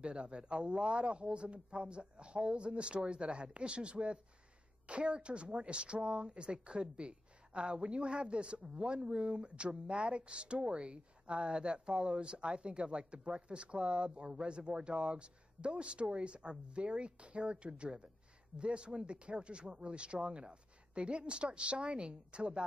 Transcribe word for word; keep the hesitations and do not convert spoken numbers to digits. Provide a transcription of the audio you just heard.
Bit of it. A lot of holes in the problems, holes in the stories that I had issues with. Characters weren't as strong as they could be. Uh, when you have this one-room dramatic story uh, that follows, I think of like The Breakfast Club or Reservoir Dogs, those stories are very character-driven. This one, the characters weren't really strong enough. They didn't start shining till about